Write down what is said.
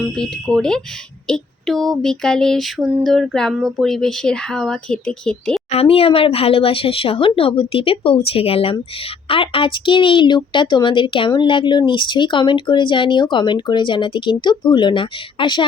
Complete করে একটু বিকালের সুন্দর গ্রাম্য পরিবেশের হাওয়া খেতে খেতে আমি আমার ভালোবাসার শহর নবদ্বীপে পৌঁছে গেলাম। আর আজকের এই লুকটা তোমাদের কেমন লাগলো নিশ্চয়ই কমেন্ট করে জানিও, কমেন্ট করে জানাতে কিন্তু ভুলো না। আর।